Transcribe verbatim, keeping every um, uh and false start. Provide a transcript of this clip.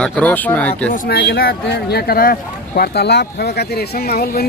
आक्रोश में आके। आक्रोश में आ गेला। यहाँ करा वार्तालाप होवे खातिर ऐसा माहौल बन।